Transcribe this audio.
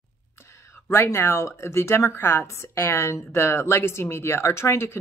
Right now, the Democrats and the legacy media are trying to